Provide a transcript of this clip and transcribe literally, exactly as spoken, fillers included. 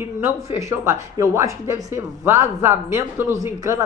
E não fechou mais. Eu acho que deve ser vazamento nos encanamentos.